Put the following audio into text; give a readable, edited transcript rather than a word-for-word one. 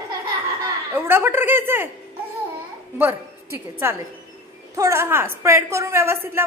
एवढा बटर घ्यायचंय? बर, ठीक आहे, चालेल. थोडं हा स्प्रेड करून व्यवस्थित.